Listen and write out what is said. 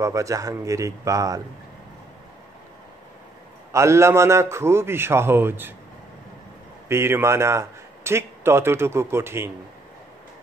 বাবা জাহাঙ্গীর ইকবাল। আল্লাহ মানা খুবই সহজ, পীর মানা ঠিক ততটুকু কঠিন।